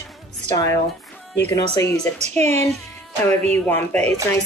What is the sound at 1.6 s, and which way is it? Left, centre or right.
Speech, centre.